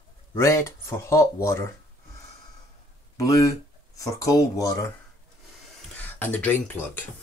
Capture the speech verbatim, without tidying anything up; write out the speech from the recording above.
Red for hot water, blue for cold water, and the drain plug.